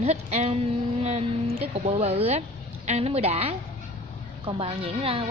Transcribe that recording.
Thích ăn cái cục bự bự á, ăn nó mới đã. Còn bào nhuyễn ra.